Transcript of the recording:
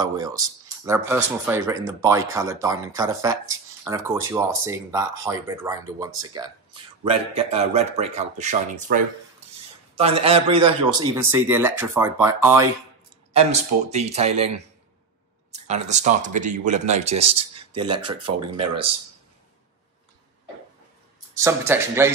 Wheels. They're a personal favourite in the bicolor diamond cut effect. And of course, you are seeing that hybrid rounder once again. Red brake caliper shining through. Down the air breather, you'll even see the electrified by eye, M Sport detailing, and at the start of the video, you will have noticed the electric folding mirrors. Sun protection glazing.